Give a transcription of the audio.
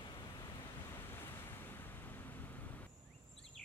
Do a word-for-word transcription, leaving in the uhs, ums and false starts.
(no speech)